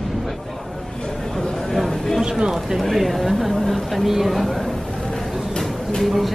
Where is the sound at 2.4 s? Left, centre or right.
Centre.